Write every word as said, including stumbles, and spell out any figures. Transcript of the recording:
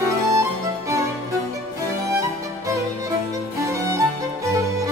(no speech)